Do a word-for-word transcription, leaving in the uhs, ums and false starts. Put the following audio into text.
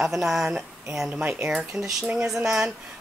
Oven on and my air conditioning isn't on.